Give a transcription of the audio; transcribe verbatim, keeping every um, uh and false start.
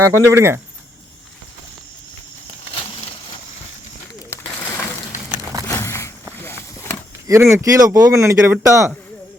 ஆ, கொஞ்சம் விடுங்க. இருங்க, கீழே போகும்னு நினைக்கிறேன். விட்டா.